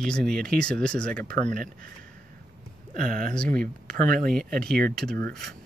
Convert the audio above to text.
Using the adhesive, this is like a permanent, this is going to be permanently adhered to the roof.